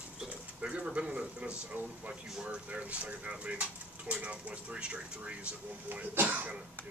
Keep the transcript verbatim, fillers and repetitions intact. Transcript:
So. Have you ever been in a, in a zone like you were there in the second half? I mean, twenty-nine points, three straight threes at one point, kind of, you